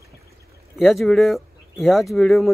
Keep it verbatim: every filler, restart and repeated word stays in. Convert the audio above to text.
याच व्हिडिओ ह्याच व्हिडिओमध्ये.